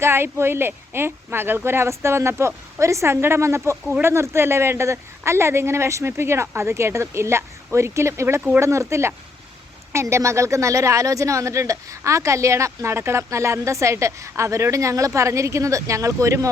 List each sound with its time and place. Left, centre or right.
0.0 s speech: right